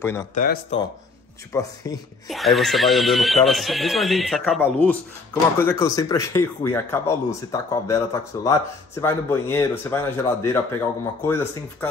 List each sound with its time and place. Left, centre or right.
0.0 s speech: centre
0.3 s speech: left
1.5 s speech: centre
2.2 s speech: centre